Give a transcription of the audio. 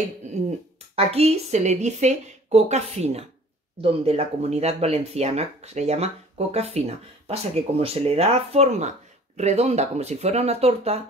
Aquí se le dice coca fina, donde la Comunidad Valenciana se llama coca fina. Pasa que como se le da forma redonda, como si fuera una torta,